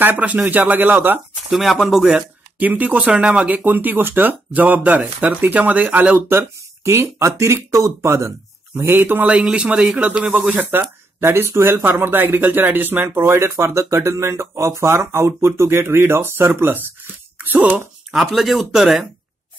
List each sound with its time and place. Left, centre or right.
0.0 s speech: right
1.5 s speech: centre
2.6 s speech: right
3.0 s speech: centre; by 8.3 s right
8.7 s speech: right
9.2 s speech: centre
13.2 s speech: right
17.4 s a sound: right
18.1 s speech: centre